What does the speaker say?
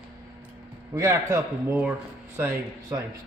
We got a couple more, same.